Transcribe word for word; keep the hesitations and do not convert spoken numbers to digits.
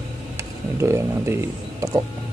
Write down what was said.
Itu yang nanti tekuk.